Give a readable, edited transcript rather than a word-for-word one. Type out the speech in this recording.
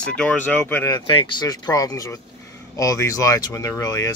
The door's open and it thinks there's problems with all these lights when there really isn't.